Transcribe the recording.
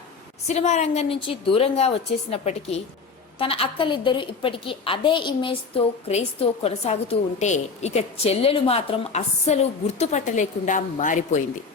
Cinema రంగం నుంచి దూరంగా వచ్చేసినప్పటికీ తన అక్కలిద్దరూ ఇప్పటికీ అదే ఇమేజ్తో, క్రేజ్తో కొనసాగుతూ ఉంటే ఇక చెల్లెలు మాత్రం అస్సలు గుర్తుపట్టలేకుండా మారిపోయింది.